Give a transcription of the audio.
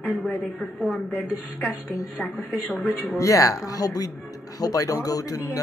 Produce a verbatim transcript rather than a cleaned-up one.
And where they performed their disgusting sacrificial rituals. Yeah, hope we hope I don't go to.